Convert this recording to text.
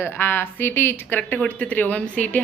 ಆ ಸೀಟಿ ಕರೆಕ್ಟಾಗಿ ಹೊಡಿತೈತ್ರಿ. ಒಮ್ಮೊಮ್ಮೆ ಸೀಟಿ.